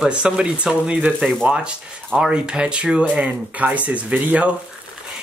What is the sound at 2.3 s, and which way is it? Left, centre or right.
Speech, centre.